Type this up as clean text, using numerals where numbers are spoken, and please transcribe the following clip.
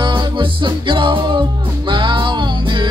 With some good old Mountain Dew.